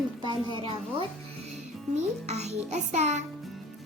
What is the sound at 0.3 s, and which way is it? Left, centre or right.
Speech, centre.